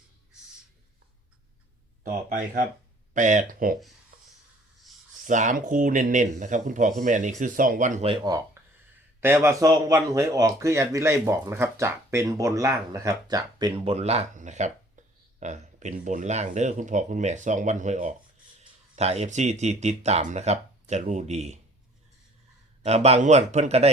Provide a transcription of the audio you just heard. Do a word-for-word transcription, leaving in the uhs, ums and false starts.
ต่อไปครับแปดหก สามคู่เน้นๆนะครับ คุณพ่อคุณแม่นี่คือซ่องวันหวยออก แต่ว่าซองวันหวยออกคือแอดวิไลบอกนะครับ จะเป็นบนล่างนะครับ จะเป็นบนล่างนะครับ อ่าเป็นบนล่างเด้อคุณพ่อคุณแม่ซองวันหวยออก ถ้า FC ที่ติดตามนะครับ จะรู้ดี อ่าบางงวดเพิ่นก็ได้